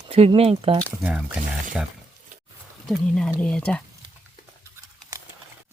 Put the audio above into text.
ถึกแมงกัด งามขนาดครับ ตัวนี้น่าแลจ้ะ